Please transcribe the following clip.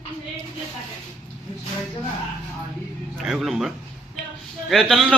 एक नंबर. ए, चल.